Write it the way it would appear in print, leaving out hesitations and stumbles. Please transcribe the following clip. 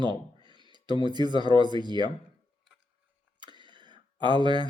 Тому ці загрози є. Але